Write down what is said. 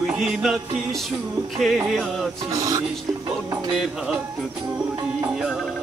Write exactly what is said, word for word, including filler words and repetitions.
তুই নাকি সুখে আছিস অন্যের হাত ধরিয়া।